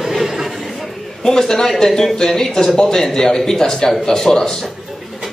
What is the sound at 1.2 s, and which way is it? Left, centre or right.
A man's voice, centre.